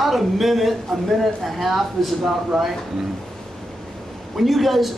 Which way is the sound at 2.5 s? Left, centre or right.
Centre.